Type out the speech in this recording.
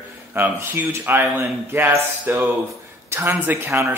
Huge island, gas stove, tons of counter